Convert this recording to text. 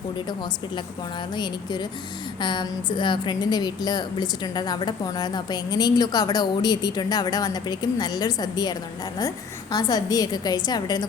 കൂടിയിട്ട് ഹോസ്പിറ്റലിലൊക്കെ പോകണമായിരുന്നു. എനിക്കൊരു ഫ്രണ്ടിന്റെ വീട്ടിൽ വിളിച്ചിട്ടുണ്ടായിരുന്നു, അവിടെ പോകണമായിരുന്നു. അപ്പോൾ എങ്ങനെയെങ്കിലുമൊക്കെ അവിടെ ഓടിയെത്തിയിട്ടുണ്ട്. അവിടെ വന്നപ്പോഴേക്കും നല്ലൊരു സദ്യയായിരുന്നു ഉണ്ടായിരുന്നത്. ആ സദ്യയൊക്കെ കഴിച്ച് അവിടെ നിന്ന്.